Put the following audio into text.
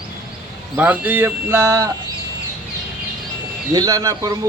ભારતીયના જિલ્લાના પ્રમુખ.